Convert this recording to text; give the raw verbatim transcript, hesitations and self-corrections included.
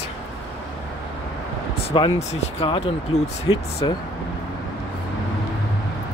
zwanzig Grad und Glutshitze.